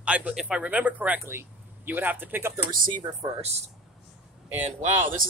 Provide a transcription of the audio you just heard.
If I remember correctly, you would have to pick up the receiver first. And wow, this